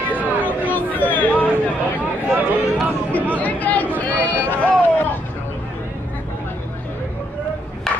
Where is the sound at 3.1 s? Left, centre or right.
Centre.